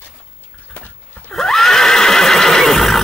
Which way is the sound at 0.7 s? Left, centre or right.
Left.